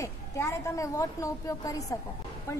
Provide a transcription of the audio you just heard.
ત્યારે તમે વોટનો ઉપયોગ કરી શકો, પણ.